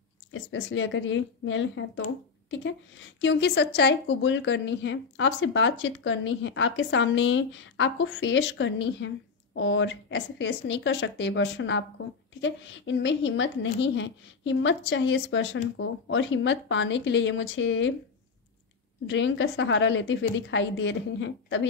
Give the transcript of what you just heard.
Specially अगर ये mail है तो, ठीक है। क्योंकि सच्चाई कबूल करनी है, आपसे बातचीत करनी है, आपके सामने आपको फेस करनी है, और ऐसे फेस नहीं कर सकते ये पर्सन आपको, ठीक है। इनमें हिम्मत नहीं है, हिम्मत चाहिए इस पर्सन को, और हिम्मत पाने के लिए ये मुझे ड्रिंक का सहारा लेते हुए दिखाई दे रहे हैं, तभी।